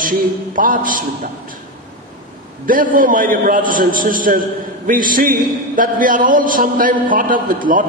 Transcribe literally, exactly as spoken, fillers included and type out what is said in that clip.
She parts with that. Therefore, my dear brothers and sisters, we see that we are all sometimes caught up with lot.